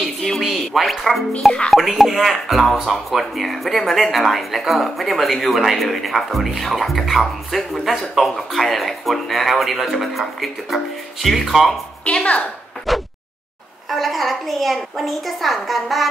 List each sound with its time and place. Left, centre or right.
0.0 s music: centre
1.7 s speech: centre
12.0 s a child's voice: centre
12.9 s speech: centre